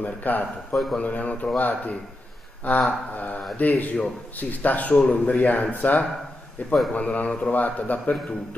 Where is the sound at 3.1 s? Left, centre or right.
Left.